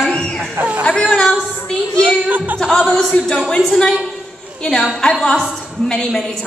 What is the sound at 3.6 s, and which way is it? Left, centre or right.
Speech, centre.